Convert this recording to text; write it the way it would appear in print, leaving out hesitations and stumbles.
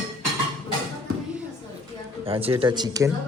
আছে এটা চিকেন।